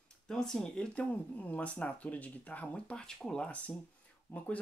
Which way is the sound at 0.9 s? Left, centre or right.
Left.